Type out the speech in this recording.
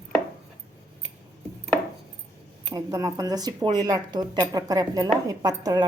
एकदम आपण जशी पोळी लाटतो त्या प्रकारे आपल्याला हे पातळ.